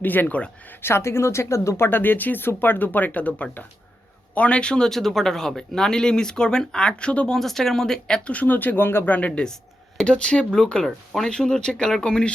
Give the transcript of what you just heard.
Design করা। সাথে কিন্তু হচ্ছে একটা দুপাট্টা দিয়েছি, সুপার দুপার একটা দুপাট্টা, অনেক সুন্দর হচ্ছে দুপাট্টাটা হবে, না নিলেই মিস করবেন। 850 টাকার মধ্যে এত সুন্দর হচ্ছে গঙ্গা ব্র্যান্ডের ড্রেস। এটা হচ্ছে ব্লু কালার, অনেক সুন্দর হচ্ছে কালার কম্বিনেশন।